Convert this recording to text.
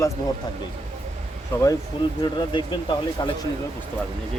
Plus বহর থাকবে। সবাই ফুল ভিডিওটা দেখবেন, তাহলে কালেকশনগুলো বুঝতে পারবেন। এই যে।